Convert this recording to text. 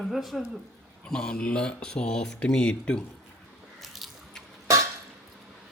നല്ല സോഫ്റ്റ് മീറ്റും.